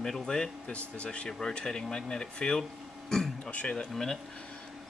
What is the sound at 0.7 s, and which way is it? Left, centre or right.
Speech, left.